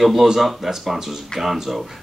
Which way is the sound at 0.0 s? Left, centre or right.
Centre.